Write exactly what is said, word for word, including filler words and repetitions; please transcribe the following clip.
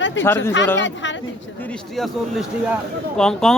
সাড়ে তিনশো টাকা। তিরিশ টাকা, চল্লিশ টাকা। কম কম।